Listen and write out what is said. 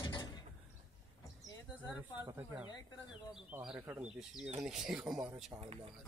ये तो सर पालतू बन गया एक तरह से तो अब। बाहर खड़ने थी, नीचे को मारो छाल मार।